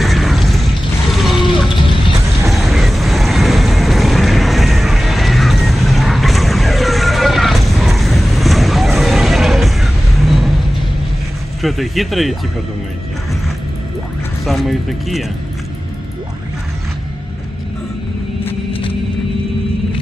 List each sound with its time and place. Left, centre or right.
0.0 s mechanisms: centre
1.1 s a sound: centre
2.4 s vehicle: centre
11.6 s speech: centre
14.4 s speech: centre
18.7 s a sound: centre